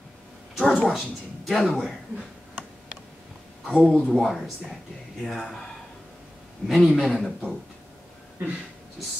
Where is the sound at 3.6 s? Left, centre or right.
Centre.